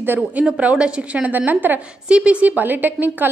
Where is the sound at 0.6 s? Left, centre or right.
Right.